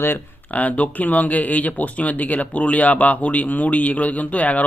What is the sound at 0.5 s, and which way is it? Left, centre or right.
Speech, left.